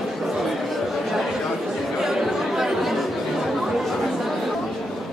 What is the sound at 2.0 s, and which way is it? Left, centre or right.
Chatter, centre.